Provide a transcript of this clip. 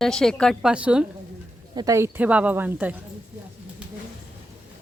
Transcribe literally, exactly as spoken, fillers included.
शेकटपासून आता इथे बाबा बांधतायत.